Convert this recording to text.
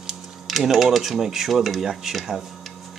In order to make sure that we actually have